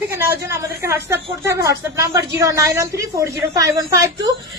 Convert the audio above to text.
থেকে নেওয়ার জন্য আমাদেরকে হোয়াটসঅ্যাপ করতে হবে। WhatsApp number 0913405152।